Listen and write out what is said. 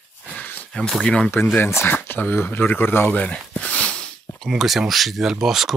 È un pochino in pendenza, lo ricordavo bene. Comunque siamo usciti dal bosco.